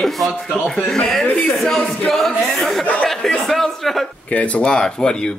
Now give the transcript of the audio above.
Fucks dolphin. And he sells drugs. And he sells drugs. Okay, it's locked. What, do you